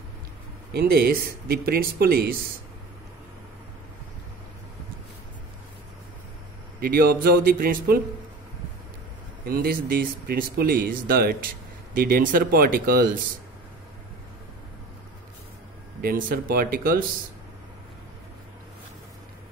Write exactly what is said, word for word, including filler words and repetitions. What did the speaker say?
In this, the principle is, did you observe the principle? In this, this principle is that the denser particles, denser particles.